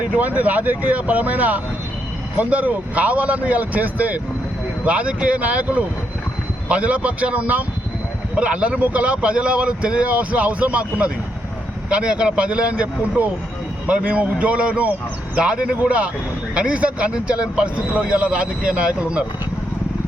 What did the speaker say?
ఇటువంటి రాజకీయ పరమైన కొందరు కావాలని ఇలా చేస్తే రాజకీయ నాయకులు ప్రజల పక్షాన ఉన్నాం. మరి అల్లరి ముక్కల ప్రజల వాళ్ళు తెలియవలసిన అవసరం మాకున్నది. కానీ అక్కడ ప్రజలే అని చెప్పుకుంటూ మరి మేము ఉద్యోగులను దాడిని కూడా కనీసం ఖండించలేని పరిస్థితిలో ఇలా రాజకీయ నాయకులు ఉన్నారు.